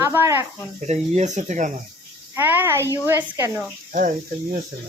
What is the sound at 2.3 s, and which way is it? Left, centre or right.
Speech, centre.